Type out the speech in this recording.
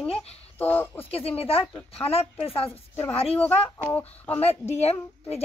तो उसके जिम्मेदार थाना प्रभारी होगा और मैं डीएम।